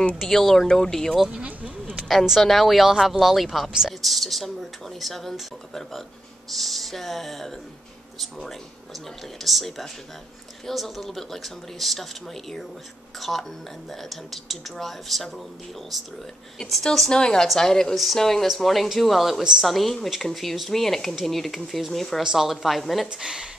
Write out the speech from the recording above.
Deal or no deal. And so now we all have lollipops. It's December 27th. Woke up at about 7 this morning. Wasn't able to get to sleep after that. Feels a little bit like somebody stuffed my ear with cotton and then attempted to drive several needles through it. It's still snowing outside. It was snowing this morning too while it was sunny, which confused me, and it continued to confuse me for a solid 5 minutes.